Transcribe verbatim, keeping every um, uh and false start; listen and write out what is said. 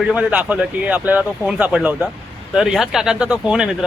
व्हिडिओमध्ये दाखवलं की आपल्याला तो फोन सापडला होता, तर ह्याच काकांचा तो फोन आहे मित्र.